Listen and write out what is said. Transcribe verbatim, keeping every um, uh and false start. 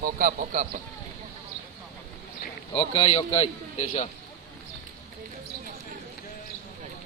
Ok, ok. Ok, ok. Até já.